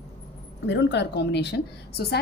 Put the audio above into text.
Maroon colour combination. So.